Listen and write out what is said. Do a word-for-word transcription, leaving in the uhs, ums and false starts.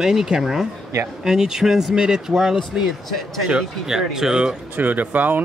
Any camera, Yeah. and you transmit it wirelessly at ten eighty p To, yeah, thirty, right? to, to the phone.